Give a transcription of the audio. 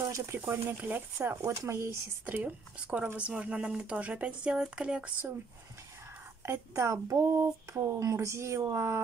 Тоже прикольная коллекция от моей сестры. Скоро, возможно, она мне тоже опять сделает коллекцию. Это Боб, Мурзила,